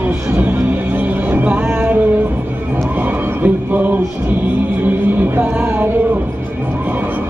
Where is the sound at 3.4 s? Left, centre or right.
Right.